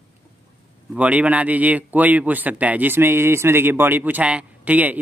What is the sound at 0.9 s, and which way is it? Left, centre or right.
Speech, right.